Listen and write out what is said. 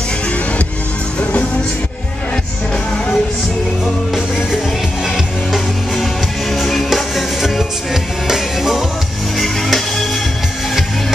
Nothing thrills me anymore.